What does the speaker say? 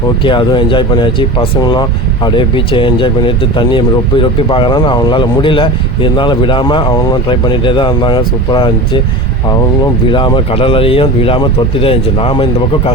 Okay, அதுவும் enjoy பண்ணியாச்சு. பசங்களாம் அப்படியே பீச்சை என்ஜாய் பண்ணிட்டு தண்ணியை ரொப்பி ரொப்பி பார்க்குறாங்க. அவங்களால முடியல, இருந்தாலும் விடாமல் அவங்களும் ட்ரை பண்ணிகிட்டே தான் இருந்தாங்க. சூப்பராக இருந்துச்சு. அவங்களும் விடாமல் கடலையும் விடாமல் துரத்திட்டே இருந்துச்சு. நாம் இந்த பக்கம்.